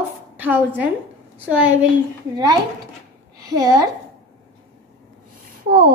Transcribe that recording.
Thousand. So I will write here 4.